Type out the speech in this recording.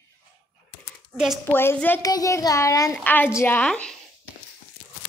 Después de que llegaran allá,